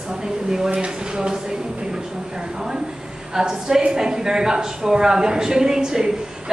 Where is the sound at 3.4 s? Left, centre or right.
Centre.